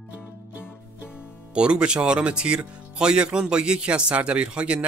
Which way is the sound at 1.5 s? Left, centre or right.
Right.